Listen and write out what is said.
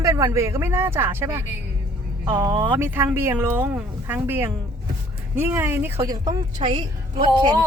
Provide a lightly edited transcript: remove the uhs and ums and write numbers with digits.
เป็น one way ก็ไม่น่าจะใช่ป่ะ อ๋อ มีทางเบี่ยงลง ทางเบี่ยง นี่ไง นี่เขายังต้องใช้รถเข็น